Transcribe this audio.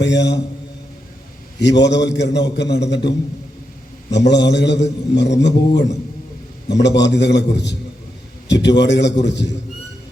ഈ ബോധവൽക്കരണമൊക്കെ നടന്നിട്ടും നമ്മളാളുകളത് മറന്നു പോവുകയാണ്. നമ്മുടെ ബാധ്യതകളെക്കുറിച്ച്, ചുറ്റുപാടുകളെക്കുറിച്ച്.